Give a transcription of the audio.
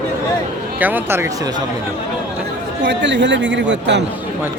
কেমন টার্গেট ছিল সব মিলিয়ে? 45 হলে বিক্রি করতাম।